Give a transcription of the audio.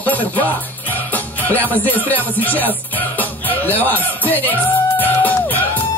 Номер 2. Прямо здесь, прямо сейчас. Для вас Феникс.